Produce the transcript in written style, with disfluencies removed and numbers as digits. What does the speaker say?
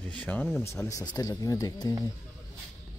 शान के मसाले सस्ते लगे हुए, देखते हैं।